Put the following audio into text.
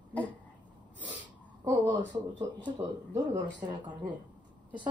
うん。おうおう、そうそう、ちょっとドロドロしてないからね。